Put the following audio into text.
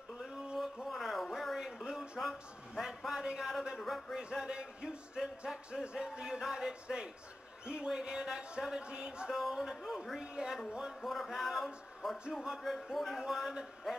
Blue corner, wearing blue trunks and fighting out of and representing Houston, Texas in the United States. He weighed in at 17 stone, 3 1/4 pounds, or 241.